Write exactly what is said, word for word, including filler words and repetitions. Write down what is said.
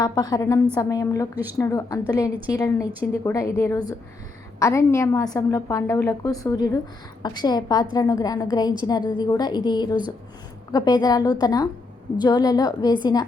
అపహరణం సమయంలో కృష్ణుడు అంతులేని చీరలను ఇచ్చింది కూడా ఇదే రోజు. అరణ్యవాసంలో పాండవులకు సూర్యుడు అక్షయ పాత్రను అనుగ్రహించినది కూడా ఇదే రోజు. ఒక పేదరాలు తన జోలెలో వేసిన.